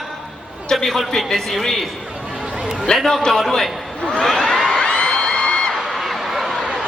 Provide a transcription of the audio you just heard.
จะมี conflict ในซีรีส์ และนอกจอด้วย